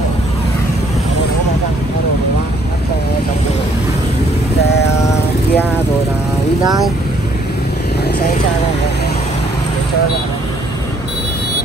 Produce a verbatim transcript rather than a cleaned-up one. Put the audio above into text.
Xe dòng xe Kia rồi là Hyundai. Xe xe này để chơi.